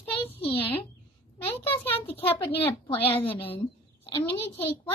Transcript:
Place here. Michael's got the cup we're gonna boil them in. So I'm gonna take